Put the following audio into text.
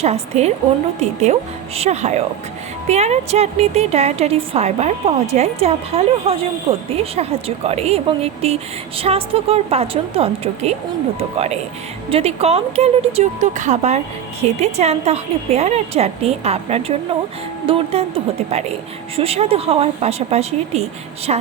স্বাস্থ্যের উন্নতিতেও সহায়ক। পেয়ারার চাটনিতে ডায়েটারি ফাইবার পাওয়া যায়, যা ভালো হজম করতে সাহায্য করে এবং একটি স্বাস্থ্যকর পাচনতন্ত্রকে উন্নত করে। যদি কম ক্যালোরিযুক্ত খাবার খেতে চান, তাহলে পেয়ারার চাটনি আপনার জন্য দুর্দান্ত হতে পারে। সুস্বাদু হওয়ার পাশাপাশি এটি